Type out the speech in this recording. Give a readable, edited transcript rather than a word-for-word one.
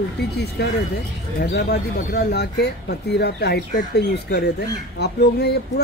उल्टी चीज़ कर रहे थे, हैदराबादी बकरा ला के पतीरा पे हाइट पे यूज़ कर रहे थे। आप लोग ने ये पूरा।